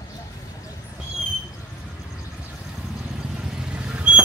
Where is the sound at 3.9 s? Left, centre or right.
Centre.